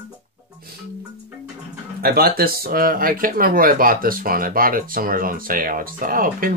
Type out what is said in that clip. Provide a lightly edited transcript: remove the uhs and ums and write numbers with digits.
I bought this, I can't remember where I bought this one. I bought it somewhere on sale. I just thought, oh, pin.